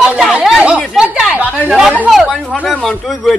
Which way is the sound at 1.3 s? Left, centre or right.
Centre.